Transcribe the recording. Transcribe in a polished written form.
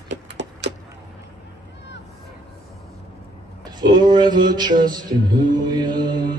Forever trusting who we are.